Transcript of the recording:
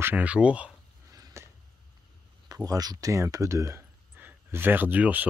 Prochain jour pour ajouter un peu de verdure sur